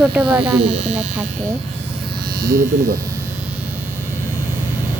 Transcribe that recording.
ছোট বড় অনেকগুলো থাকে। দূরে।